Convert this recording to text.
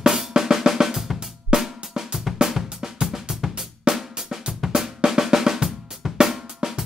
(no speech)